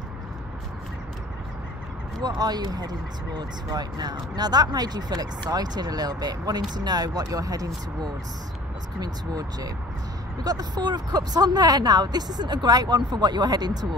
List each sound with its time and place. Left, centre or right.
2.2 s speech: right